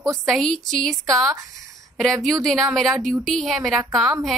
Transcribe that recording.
को सही चीज़ का रिव्यू देना मेरा ड्यूटी है, मेरा काम है।